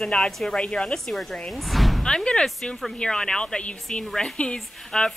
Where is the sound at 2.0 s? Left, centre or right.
Centre.